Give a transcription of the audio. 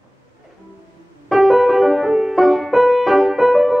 (no speech)